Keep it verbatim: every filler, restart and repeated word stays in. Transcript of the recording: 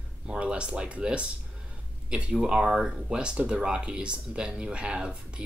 more or less like this. If you are west of the Rockies, then you have the